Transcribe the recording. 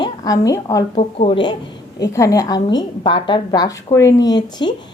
আমি অল্প করে এখানে আমি বাটার ব্রাশ করে নিয়েছি।